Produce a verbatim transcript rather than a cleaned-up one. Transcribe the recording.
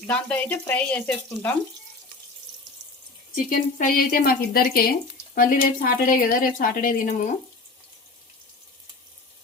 దాంతో అయితే fry చేసేసుకుంటాం. Chicken fry అయితే మాకు ఇద్దరికే. మళ్ళీ రేపు సాటర్డే కదా, రేపు సాటర్డే తినము.